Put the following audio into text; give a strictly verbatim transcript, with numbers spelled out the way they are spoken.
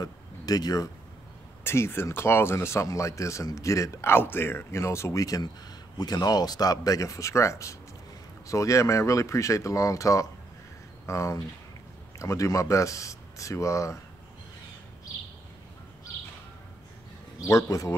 Dig your teeth and claws into something like this and get it out there, you know, so we can we can all stop begging for scraps. So yeah, man, really appreciate the long talk. Um, I'm gonna do my best to uh, work with